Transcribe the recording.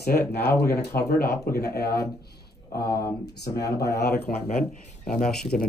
That's it. Now we're going to cover it up. We're going to add some antibiotic ointment. And I'm actually going to